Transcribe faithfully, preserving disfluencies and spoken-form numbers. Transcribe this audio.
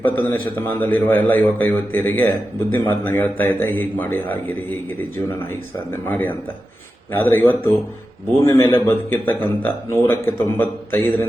ಇಪ್ಪತ್ತೊಂದನೇ ಶತಮಾನದಲ್ಲಿರುವ ಎಲ್ಲ ಯುವಕ ಯುವತಿಯರಿಗೆ ಬುದ್ಧಿ ಮಾತನ್ನ ಹೇಳ್ತಾ ಇದ್ದೆ, ಹೀಗೆ ಮಾಡಿ, ಹಾಗಿರಿ, ಹೀಗಿರಿ, ಜೀವನನ ಹೀಗೆ ಸಾಧನೆ ಮಾಡಿ ಅಂತ. ಆದರೆ ಇವತ್ತು ಭೂಮಿ ಮೇಲೆ ಬದುಕಿರ್ತಕ್ಕಂಥ ನೂರಕ್ಕೆ ತೊಂಬತ್ತೈದರಿಂದ.